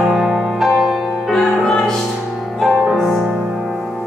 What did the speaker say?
Erreicht uns.